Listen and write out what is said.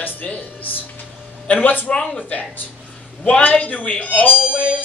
Just is. And what's wrong with that? Why do we always